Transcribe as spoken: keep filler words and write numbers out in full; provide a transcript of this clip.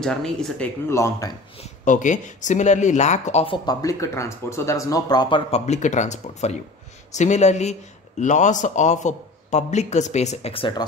Journey is taking long time. Okay, similarly, lack of a public transport. So there is no proper public transport for you. Similarly, loss of a public space, et cetera.